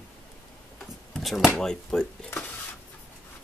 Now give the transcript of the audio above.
Turn my light, but.